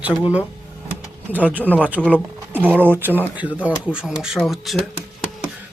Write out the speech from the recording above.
বাচ্চাগুলো, যার জন্য বাচ্চাগুলো বড় হচ্ছে না, খেতে দেওয়া খুব সমস্যা হচ্ছে।